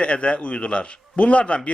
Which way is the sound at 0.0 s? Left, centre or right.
Left.